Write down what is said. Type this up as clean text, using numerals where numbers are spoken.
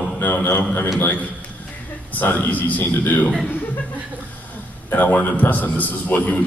No, no. I mean, like, it's not an easy scene to do. And I wanted to impress him. This is what he would